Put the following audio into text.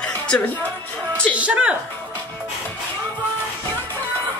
Jimin. Jin. Shut up!